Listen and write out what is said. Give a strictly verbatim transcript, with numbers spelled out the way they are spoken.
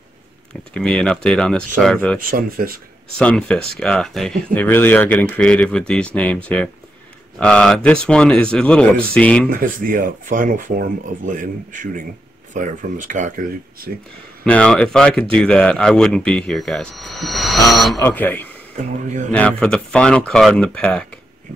You have to give me an update on this card, Sun, Billy. Sunfisk. Sunfisk. Ah, they, they really are getting creative with these names here. Uh, this one is a little That is- obscene. That is the uh, final form of Litten shooting fire from his cock, as you can see. Now, if I could do that, I wouldn't be here, guys. Um, okay. And what do we got here? Now, for the final card in the pack.